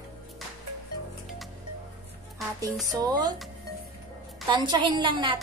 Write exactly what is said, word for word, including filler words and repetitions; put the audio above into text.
Ating salt. Tansyahin lang natin.